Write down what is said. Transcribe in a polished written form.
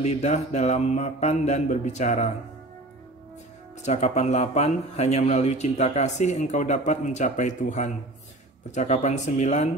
Lidah dalam makan dan berbicara. Percakapan 8, hanya melalui cinta kasih engkau dapat mencapai Tuhan. Percakapan 9,